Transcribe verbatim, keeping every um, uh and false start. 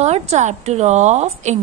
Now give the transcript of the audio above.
Third chapter of English.